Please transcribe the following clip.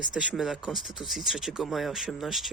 Jesteśmy na Konstytucji 3 Maja 18.